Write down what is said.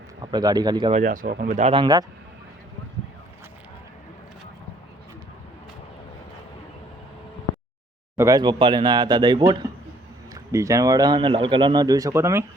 આપણે ગાડી ખાલી કરવા જશો પણ બધા હતા અંગાત. તો ગાઈસ, પપ્પા લઈને આવ્યા હતા દહીંપોટ ડિઝાઇનવાળા અને લાલ કલરનો, જોઈ શકો તમે.